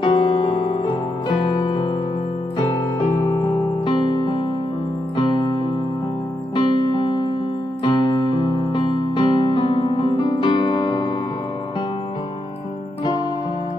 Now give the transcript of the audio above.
(no speech)